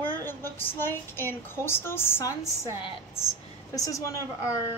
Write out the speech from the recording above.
It looks like in Coastal Sunsets. This is one of our